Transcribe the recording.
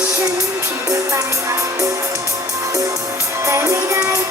ฉันผิดไป แต่ไม่ได้